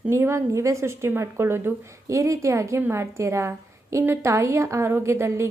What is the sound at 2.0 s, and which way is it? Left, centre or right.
A woman's voice, right.